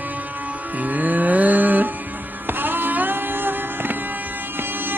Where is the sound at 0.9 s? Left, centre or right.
Right.